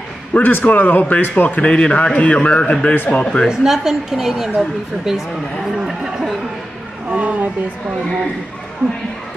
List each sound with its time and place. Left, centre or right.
0.3 s a man's voice: left
3.4 s a woman's voice: centre
7.1 s a woman's voice: right